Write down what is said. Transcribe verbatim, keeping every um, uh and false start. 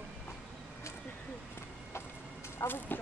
I was.